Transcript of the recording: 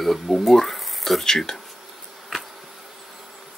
Этот бугор торчит.